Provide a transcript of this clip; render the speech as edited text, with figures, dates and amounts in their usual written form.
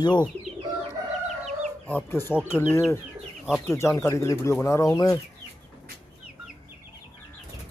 Video आपके शौक के लिए, आपके जानकारी के लिए वीडियो बना रहा हूँ मैं।